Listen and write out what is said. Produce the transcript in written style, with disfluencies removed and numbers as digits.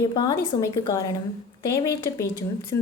பாதி சுமைக்கு காரணம் தேவையற்ற பேச்சும்.